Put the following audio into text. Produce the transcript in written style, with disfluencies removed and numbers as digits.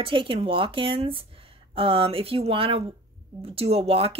Taking walk-ins. If you want to do a walk-in,